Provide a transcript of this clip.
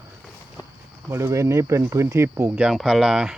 บริเวณนี้เป็นพื้นที่ปลูกยางพารา